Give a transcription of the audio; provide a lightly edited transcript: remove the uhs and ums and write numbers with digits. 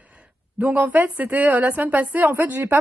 Donc en fait, c'était la semaine passée. En fait, j'ai pas